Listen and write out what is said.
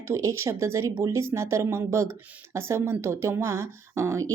तू एक शब्द जरी बोललीस ना तर मग बघ, असं म्हणतो. तेव्हा.